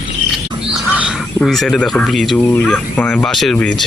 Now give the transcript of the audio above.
ওই সাইডে দেখো ব্রিজ, ওই মানে বাঁশের ব্রিজ।